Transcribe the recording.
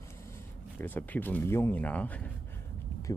그래서 피부 미용이나 피부